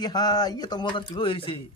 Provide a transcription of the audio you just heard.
হা, ইয়ে তো মজার কি হয়েছে।